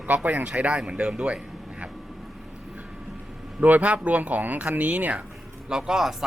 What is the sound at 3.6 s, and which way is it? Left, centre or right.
Speech, right.